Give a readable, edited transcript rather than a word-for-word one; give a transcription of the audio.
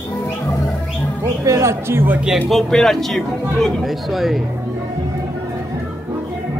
Cooperativo aqui, é cooperativo, tudo. É isso aí.